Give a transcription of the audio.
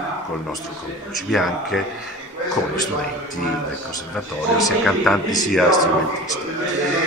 Con il nostro coro Voci Bianche, con gli studenti del conservatorio, sia cantanti sia strumentisti.